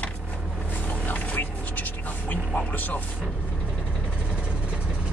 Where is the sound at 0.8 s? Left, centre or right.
Left.